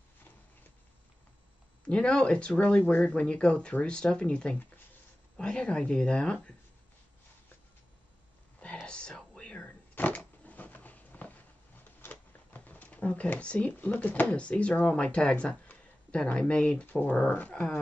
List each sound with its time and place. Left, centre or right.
1.9 s speech: centre
2.6 s speech: left
8.8 s whispering: centre
9.4 s a sound: left
12.0 s shuffling cards: left
12.5 s a sound: left
13.7 s speech: left
16.8 s speech: left